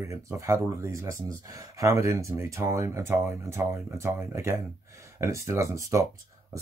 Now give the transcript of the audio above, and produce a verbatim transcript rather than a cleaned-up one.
I've had all of these lessons hammered into me time and time and time and time again, and it still hasn't stopped.